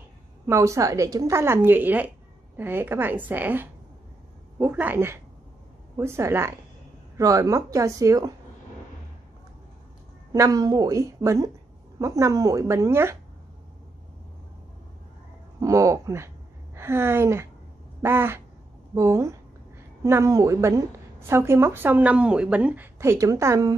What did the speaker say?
Màu sợi để chúng ta làm nhụy đấy. Đấy, các bạn sẽ vuốt lại nè, vuốt sợi lại, rồi móc cho xíu 5 mũi bính, móc 5 mũi bính nhá. 1 nè, 2 nè, 3, 4, 5 mũi bính. Sau khi móc xong 5 mũi bính thì chúng ta